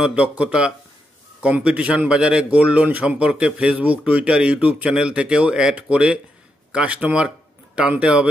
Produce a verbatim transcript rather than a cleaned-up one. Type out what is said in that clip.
দক্ষতা। কম্পিটিশন বাজারে gold loan সম্পর্কে Facebook, Twitter, YouTube channel থেকেও অ্যাড করে কাস্টমার টানতে হবে।